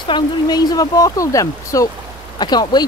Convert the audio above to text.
Found the remains of a bottle dump, so I can't wait.